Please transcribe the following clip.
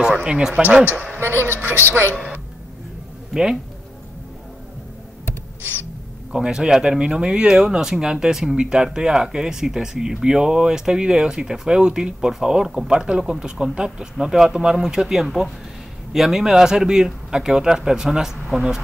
En español. My name is Bruce Wayne. Bien. Con eso ya termino mi video, no sin antes invitarte a que si te sirvió este video, si te fue útil, por favor compártelo con tus contactos. No te va a tomar mucho tiempo y a mí me va a servir a que otras personas conozcan.